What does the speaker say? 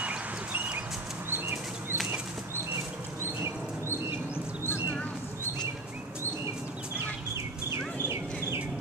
(no speech)